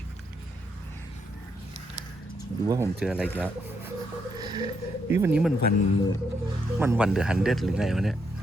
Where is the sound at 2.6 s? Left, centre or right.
Centre.